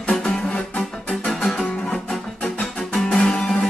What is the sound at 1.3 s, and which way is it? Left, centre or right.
Music, centre.